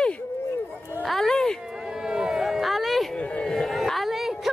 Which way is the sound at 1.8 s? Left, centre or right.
Centre.